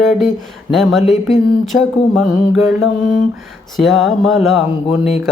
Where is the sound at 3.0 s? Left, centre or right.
Left.